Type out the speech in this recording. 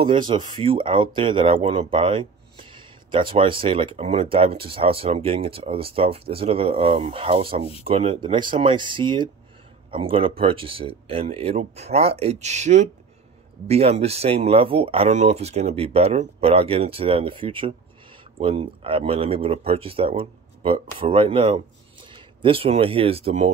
There's a few out there that I want to buy. That's why I say, like, I'm going to dive into this house and I'm getting into other stuff. There's another house I'm going to, the next time I see it, I'm going to purchase it. And it should be on the same level. I don't know if it's going to be better, but I'll get into that in the future when I'm able to purchase that one. But for right now, this one right here is the most.